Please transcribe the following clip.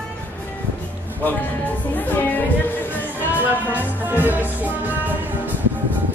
Welcome. Thank you. Welcome.